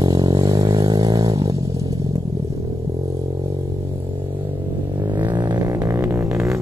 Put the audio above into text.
(no speech)